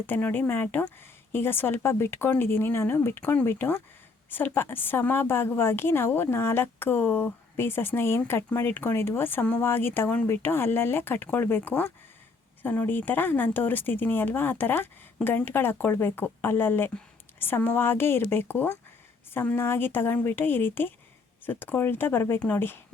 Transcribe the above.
ನೋಡಿ ಮ್ಯಾಟು. ಈಗ ಸ್ವಲ್ಪ ಬಿಟ್ಕೊಂಡಿದ್ದೀನಿ ನಾನು. ಬಿಟ್ಕೊಂಡ್ಬಿಟ್ಟು ಸ್ವಲ್ಪ ಸಮಭಾಗವಾಗಿ ನಾವು 4 ಪೀಸಸ್ನ ಏನು ಕಟ್ ಮಾಡಿ ಇಟ್ಕೊಂಡಿದ್ವೋ ಸಮವಾಗಿ ತಗೊಂಡ್ಬಿಟ್ಟು ಅಲ್ಲಲ್ಲೇ ಕಟ್ಕೊಳ್ಬೇಕು. ಸೊ ನೋಡಿ, ಈ ಥರ ನಾನು ತೋರಿಸ್ತಿದ್ದೀನಿ ಅಲ್ವಾ, ಆ ಥರ ಗಂಟುಗಳು ಹಾಕ್ಕೊಳ್ಬೇಕು. ಅಲ್ಲಲ್ಲೇ ಸಮವಾಗೇ ಇರಬೇಕು. ಸಮನಾಗಿ ತಗೊಂಡ್ಬಿಟ್ಟು ಈ ರೀತಿ ಸುತ್ಕೊಳ್ತಾ ಬರಬೇಕು ನೋಡಿ.